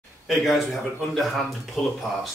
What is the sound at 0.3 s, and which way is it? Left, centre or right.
Speech, centre.